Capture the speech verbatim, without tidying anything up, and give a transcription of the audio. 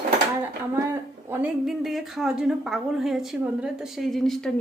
আর আমার অনেক দিন থেকে খাওয়ার জন্য পাগল হয়ে আছি বন্ধুরা, তো সেই জিনিসটা।